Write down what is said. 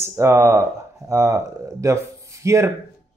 The fear.